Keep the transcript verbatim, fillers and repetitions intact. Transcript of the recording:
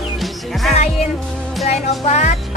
Selain selain obat.